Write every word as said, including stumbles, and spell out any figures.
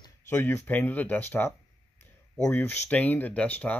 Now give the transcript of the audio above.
So you've painted a desktop, or you've stained a desktop.